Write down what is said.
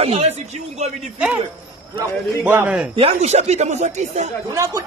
Hawezi kiungo midfield. Bwana. Yangu ishapita mwezi wa 9.